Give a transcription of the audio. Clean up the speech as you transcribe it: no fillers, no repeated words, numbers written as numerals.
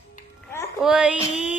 โอ้ย